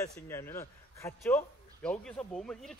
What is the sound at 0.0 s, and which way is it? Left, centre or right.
A man's voice, centre.